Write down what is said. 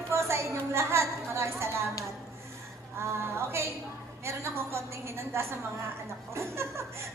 Po sa inyong lahat. Maraming salamat. Okay, meron akong konting hinanda sa mga anak ko.